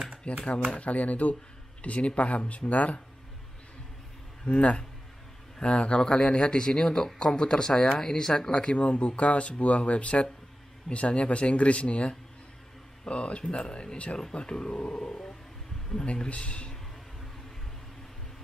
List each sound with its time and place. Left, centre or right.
0.3 s speech: left
4.5 s speech: left; by 8.5 s centre
8.5 s speech: left
8.7 s speech: left
16.1 s speech: left